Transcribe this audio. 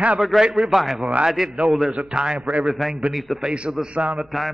Have a great revival. I didn't know there's a time for everything beneath the face of the sun, a time.